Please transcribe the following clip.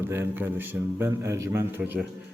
Değerli kardeşlerim, ben Ercüment Hoca.